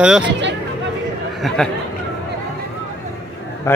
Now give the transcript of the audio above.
Adiós.